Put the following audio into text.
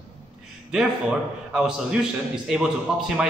Therefore, our solution is able to optimize